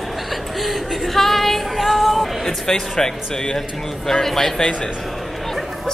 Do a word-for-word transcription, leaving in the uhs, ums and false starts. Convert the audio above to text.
Hi. Hello. It's face tracked, so you have to move where my face is.